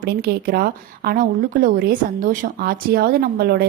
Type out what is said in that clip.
அப்படின்னு கேட்குறா. ஆனால் உள்ளுக்குள்ள ஒரே சந்தோஷம், ஆச்சியாவது நம்மளோட.